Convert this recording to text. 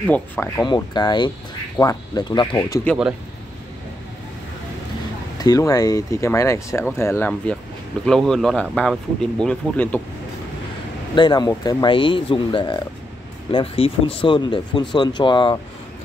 Buộc phải có một cái quạt để chúng ta thổi trực tiếp vào đây. Thì lúc này thì cái máy này sẽ có thể làm việc được lâu hơn, đó là 30 phút đến 40 phút liên tục. Đây là một cái máy dùng để nén khí phun sơn, để phun sơn cho.